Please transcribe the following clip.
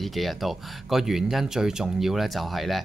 呢幾日都個原因最重要咧就係咧。